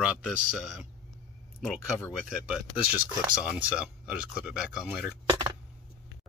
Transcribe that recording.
Brought this little cover with it, but this just clips on, so I'll just clip it back on later.